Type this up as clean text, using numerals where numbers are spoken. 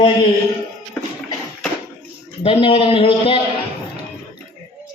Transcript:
ಧನ್ಯವಾದಗಳನ್ನು ಹೇಳುತ್ತಾ.